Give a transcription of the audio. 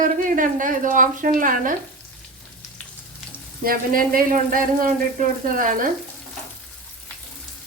ഇടണ്ട, ഇത് ഓപ്ഷണലാണ്. ഞാൻ പിന്നെ എന്റെ കയ്യിൽ ഉണ്ടായിരുന്നതുകൊണ്ട് ഇട്ട് കൊടുത്തതാണ്.